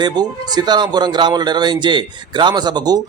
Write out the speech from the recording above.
రేపు సీతారాంపురం గ్రామంలో నిర్వహించే గ్రామ సభకు